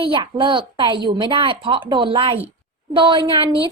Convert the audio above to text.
อยากเลิกแต่อยู่ไม่ได้เพราะโดนไล่ โดยงานนี้